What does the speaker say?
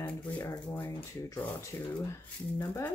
And we are going to draw two numbers.